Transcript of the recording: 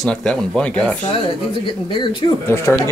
Snuck that one. My gosh. I saw that. These are getting bigger too. They're starting to get.